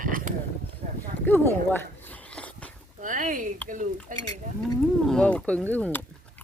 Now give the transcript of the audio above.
คือหูว่ะ ไม่กระลูกตั้งนี้นะ ว้าวเพิ่งคือหู